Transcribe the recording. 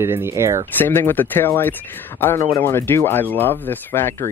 In the air. Same thing with the taillights. I don't know what I want to do. I love this factory